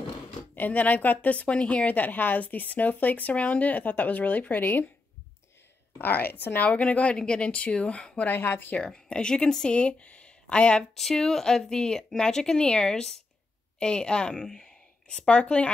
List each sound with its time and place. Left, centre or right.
0.6 s a woman's voice: left
5.9 s a woman's voice: left; by 8.3 s centre
8.3 s a woman's voice: left
8.7 s speech: left
10.8 s a woman's voice: centre; by 15.7 s left